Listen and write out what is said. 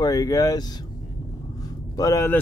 How are you guys? But